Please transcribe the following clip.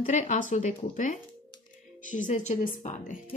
Între asul de cupe și 10 de spade.